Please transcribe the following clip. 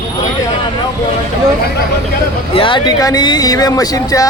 या ठिकाणी EVM मशीनच्या.